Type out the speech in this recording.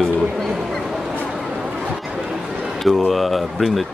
To bring the